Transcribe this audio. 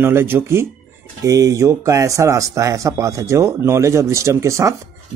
Knowledge, जो कि ये योग का ऐसा रास्ता है, ऐसा पाथ है जो नॉलेज और विजडम के साथ।